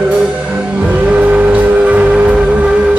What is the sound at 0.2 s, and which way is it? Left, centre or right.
Music, right.